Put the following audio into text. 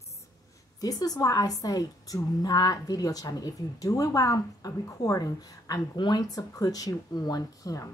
This is why I say do not video chat me. If you do it while I'm recording, I'm going to put you on camera.